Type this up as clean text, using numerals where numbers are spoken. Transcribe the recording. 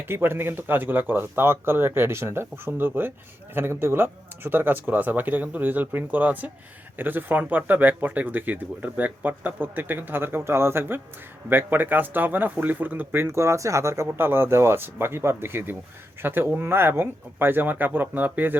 একই প্যাটার্নে কিন্তু কাজগুলো করা আছে। তাওয়াক্কালের একটা এডিশন, এটা খুব সুন্দর করে এখানে কিন্তু এগুলা সুতার কাজ করা আছে, বাকিটা কিন্তু ডিজিটাল প্রিন্ট করা আছে। এটা হচ্ছে ফ্রন্ট পার্টটা, ব্যাক পার্টটা একটু দেখিয়ে দিব। এটার ব্যাক পার্টটা প্রত্যেকটা কিন্তু হাতার কাপড়টা আলাদা থাকবে, ব্যাক পার্টে কাজটা হবে না, ফুললি ফুল কিন্তু প্রিন্ট করা আছে, হাতার কাপড়টা আলাদা দেওয়া আছে। বাকি পার্ট দেখিয়ে দিব। সাথে ওড়না এবং পায়জামার কাপড় আপনারা পেয়ে যাবেন।